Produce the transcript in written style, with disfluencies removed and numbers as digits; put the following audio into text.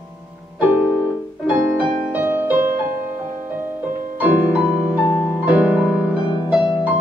(no speech)